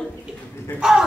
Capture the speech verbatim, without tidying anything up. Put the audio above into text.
Oh.